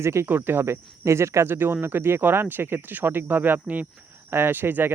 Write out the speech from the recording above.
নিজেকেই করতে হবে। নিজের কাজ যদি অন্যকে দিয়ে করান, সেক্ষেত্রে সঠিকভাবে আপনি সেই জায়গা।